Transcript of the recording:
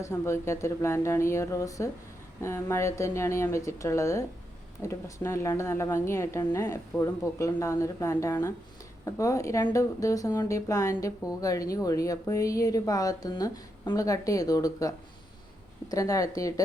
സംഭവിക്കാത്തൊരു പ്ലാന്റാണ് ഈ ഒരു റോസ്. മഴയത്ത് തന്നെയാണ് ഞാൻ വെച്ചിട്ടുള്ളത്. ഒരു പ്രശ്നമില്ലാണ്ട് നല്ല ഭംഗിയായിട്ട് തന്നെ എപ്പോഴും പൂക്കളുണ്ടാകുന്നൊരു പ്ലാന്റാണ്. അപ്പോൾ 2 ദിവസം കൊണ്ട് ഈ പ്ലാന്റ് പൂ കഴിഞ്ഞ് കൊഴിയും. അപ്പോൾ ഈ ഒരു ഭാഗത്തുനിന്ന് നമ്മൾ കട്ട് ചെയ്ത് കൊടുക്കുക, ഇത്രയും താഴ്ത്തിയിട്ട്.